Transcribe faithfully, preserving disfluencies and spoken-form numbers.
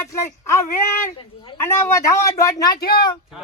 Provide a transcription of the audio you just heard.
લઈ આ વેણ અને વધાવો દોઢ ના થયો.